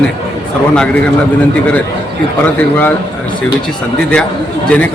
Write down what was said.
सर्व नागरिकांना विनंती करेल की परत एक वेळा सेवेची संधी द्या, जेणेकरून.